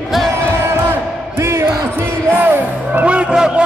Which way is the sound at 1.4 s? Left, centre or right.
Right.